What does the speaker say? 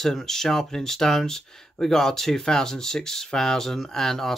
Some sharpening stones. We got our 2000, 6000 and our